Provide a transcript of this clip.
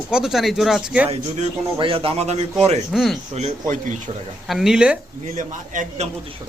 কত চান এই জোড়া আজকে? ভাই, যদি কোনো ভাইয়া দামাদামি করে তাহলে 3500 টাকা। আর নিলে? নিলে একদম 2500।